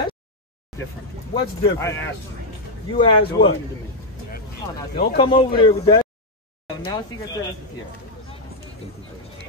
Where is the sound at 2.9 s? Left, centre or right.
Centre.